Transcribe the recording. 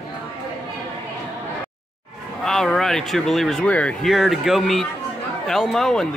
Alrighty, true believers, we are here to go meet Elmo and the